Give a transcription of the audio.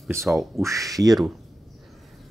Pessoal, o cheiro.